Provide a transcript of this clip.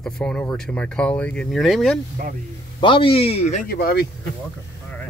The phone over to my colleague, and your name again? Bobby. Bobby! Thank you, Bobby. You're welcome. All right.